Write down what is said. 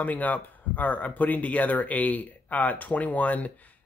Coming up, or I'm putting together a 21